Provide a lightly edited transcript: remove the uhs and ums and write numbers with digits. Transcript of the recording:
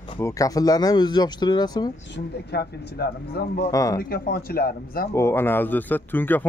Bu kafillarni ham o'zingiz yopishtiraverasizmi? Shunda kafilchilarimiz ham bor, tunkafonchilarimiz ham bor. O, ana aziz do'stlar, tunkafon.